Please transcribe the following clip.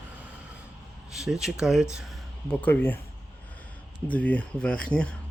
Ще чекають бокові дві верхні.